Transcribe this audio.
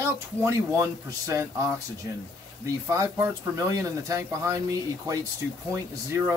About 21% oxygen. The 5 parts per million in the tank behind me equates to 0.0.